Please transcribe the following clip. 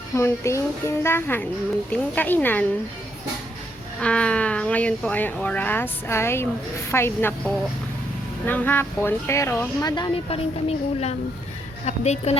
Munting tindahan, munting kainan. Ngayon po ay oras ay 5 na po ng hapon, pero madami pa rin kaming ulam. Update ko na.